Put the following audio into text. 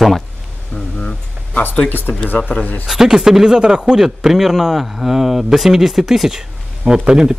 Сломать. Угу. А стойки стабилизатора здесь? Стойки стабилизатора ходят примерно до 70 тысяч. Вот, пойдемте.